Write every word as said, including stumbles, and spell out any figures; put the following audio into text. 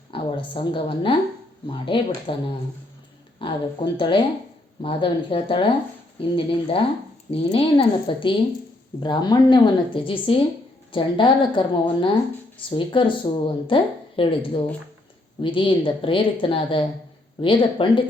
ಅವಳ ಸಂಗವನ್ನು ಮಾಡೇ ಬಿಡ್ತಾನೆ. ಆಗ ಕುಂತಳೆ ಮಾಧವನಿಗೆ ಹೇಳ್ತಾಳೆ, ಇಂದಿನಿಂದ ನೀನೇ ನನ್ನ ಪತಿ, ಬ್ರಾಹ್ಮಣ್ಯವನ್ನು ತ್ಯಜಿಸಿ ಚಂಡಾಲ ಕರ್ಮವನ್ನು ಸ್ವೀಕರಿಸು ಅಂತ ಹೇಳಿದ್ಲು. ವಿಧಿಯಿಂದ ಪ್ರೇರಿತನಾದ ವೇದ ಪಂಡಿತ.